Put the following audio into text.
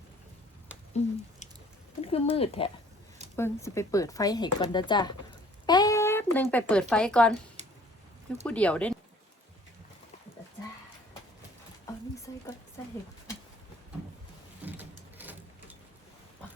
มันคือมืดแท้ เบิ่งสิไปเปิดไฟให้ก่อนเด้อจ้าแป๊บหนึ่งไปเปิดไฟก่อน อยู่ผู้เดียวเด้ จ้า เอานี่ใส่ก่อนใส่ให้